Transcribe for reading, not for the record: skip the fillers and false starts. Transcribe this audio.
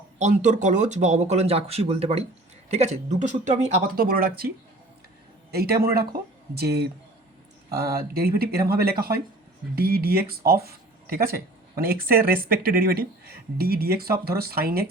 অন্তর্কলজ বা অবকলন যা খুশি বলতে পারি, ঠিক আছে? দুটো সূত্র আমি আপাতত বলে রাখছি। এইটা মনে রাখো যে ডেরিভেটিভ এরমভাবে লেখা হয়, D dx of, ঠিক আছে, মানে এক্সের রেসপেক্টে derivative, D dx of ধরো সাইন এক্স।